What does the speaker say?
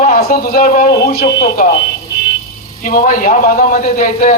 असं दुजाभाव होऊ शकतो का की बाबा ह्या भागामध्ये द्यायचंय?